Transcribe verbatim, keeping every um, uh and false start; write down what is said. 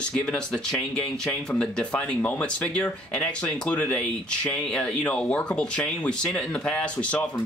Giving us the Chain Gang chain from the Defining Moments figure, and actually included a chain, uh, you know, a workable chain. We've seen it in the past. We saw it from